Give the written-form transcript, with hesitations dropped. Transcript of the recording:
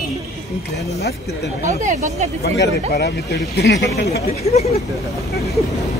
ಹೌದೇ ಬಂಗಾರದ. ಬಂಗಾರದ ಪರ ಮಿತ್ತಡಿತ್ತು.